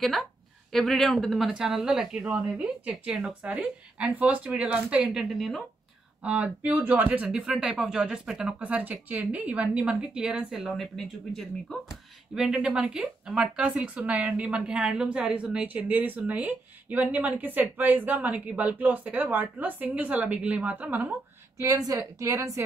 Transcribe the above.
ఓకేనా? ఎవ్రీడే ఉంటుంది మన ఛానల్లో లక్కీ డ్రా అనేది, చెక్ చేయండి ఒకసారి. అండ్ ఫస్ట్ వీడియోలో అంతా ఏంటంటే నేను pure georgettes and different type of georgettes పెట్టాను, ఒక్కసారి చెక్ చేయండి. ఇవన్నీ మనకి క్లియరెన్స్ సేల్లో ఉన్నాయి. ఇప్పుడు నేను చూపించేది మీకు ఇవేంటంటే మనకి మట్కా సిల్క్స్ ఉన్నాయండి, మనకి హ్యాండ్లూమ్ శారీస్ ఉన్నాయి, చందేరీస్ ఉన్నాయి. ఇవన్నీ మనకి సెట్ వైజ్గా మనకి బల్క్లో వస్తాయి కదా, వాటిలో సింగిల్స్ అలా మిగిలినవి మాత్రం మనము క్లియరెన్స్.